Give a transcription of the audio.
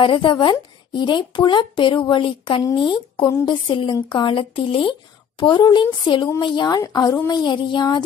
பரதவர் இடைப்புலப் பெருவழிக் கண்ணே கொண்டு செல்லுங் காலத்திலே பொருளின் செழுமையால் அருமை அறியாது.